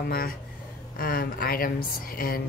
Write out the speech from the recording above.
My items and